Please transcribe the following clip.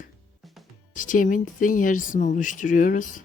Çiçeğimizin yarısını oluşturuyoruz.